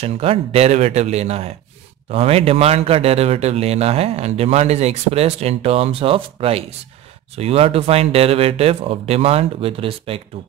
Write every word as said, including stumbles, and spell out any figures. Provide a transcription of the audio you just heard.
का डेरिवेटिव लेना है। तो हमें डिमांड का डेरिवेटिव लेना है and demand is expressed in terms of price. So you have to find derivative of demand with respect to.